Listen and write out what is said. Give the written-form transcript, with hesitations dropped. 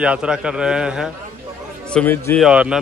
यात्रा कर रहे हैं सुमित जी और नंद।